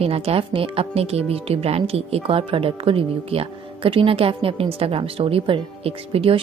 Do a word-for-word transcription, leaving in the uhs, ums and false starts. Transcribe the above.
कटरीना कैफ ने अपने के ब्यूटी ब्रांड की एक और प्रोडक्ट को रिव्यू किया। कटरीना कैफ ने अपनी इंस्टाग्राम स्टोरी पर एक वीडियो।